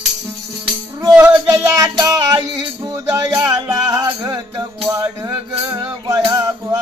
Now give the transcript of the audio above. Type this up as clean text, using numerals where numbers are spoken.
रोज या दाई दुधया लागत गोड ग बया.